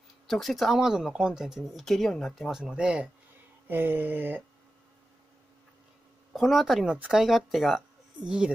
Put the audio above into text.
直接 Amazon のコンテンツに行けるようになってますので、このあたりの使い勝手がいいです。